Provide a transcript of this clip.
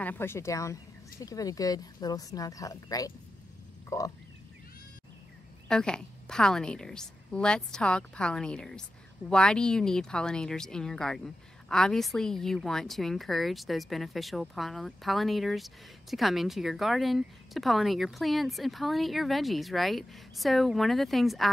Kind of push it down just to give it a good little snug hug, right? Cool. Okay, pollinators. Let's talk pollinators. Why do you need pollinators in your garden? Obviously, you want to encourage those beneficial pollinators to come into your garden, to pollinate your plants and pollinate your veggies, right? So one of the things